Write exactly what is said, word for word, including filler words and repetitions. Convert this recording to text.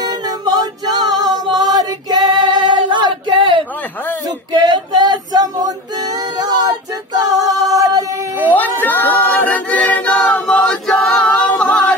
मौजा मार के लाके सुके ते समुंदरा च तारी। ओ चार दिन मौजा मार।